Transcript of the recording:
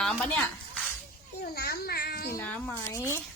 น้ำปะเนี่ย หิวน้ำไหม หิวน้ำไหม